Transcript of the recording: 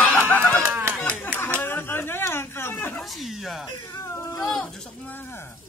Malah kalinya yang Masih ya. Tujuh sok mah.